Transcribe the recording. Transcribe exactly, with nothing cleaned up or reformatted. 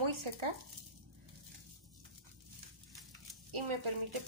Muy seca y me permite